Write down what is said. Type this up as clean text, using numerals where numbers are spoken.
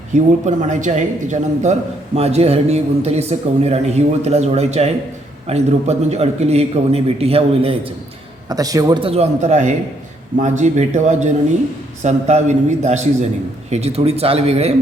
ही ओळ पण म्हणायची आहे. त्याच्यानंतर माझे हरणी गुंतलीस कवने राणी ही ओळ त्याला जोडायची आहे आणि ध्रुपद म्हणजे अडकली ही कवने भेटी ह्या ओळीला यायचं. आता शेवटचा जो अंतर आहे, माझी भेटवा जननी संता विनवी दाशी जनी, ह्याची थोडी चाल वेगळी आहे.